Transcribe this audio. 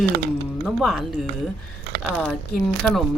มน้ำหวานหรือ กินขนม